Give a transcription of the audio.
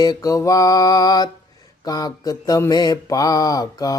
એક વાત, કાંક તમે પાકા.